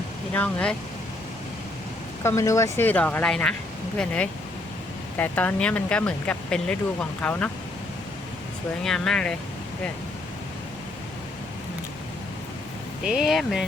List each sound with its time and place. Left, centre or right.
0.3 s speech: centre
2.2 s speech: centre
8.8 s speech: centre
13.1 s speech: centre